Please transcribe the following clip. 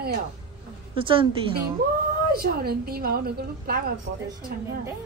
Tôi chân tí hả? Tí quá rồi đến tí máu nữa có lúc lá mà bỏ được chẳng.